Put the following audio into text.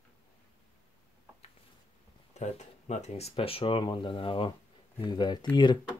Tehát nothing special, mondaná a művelt ír.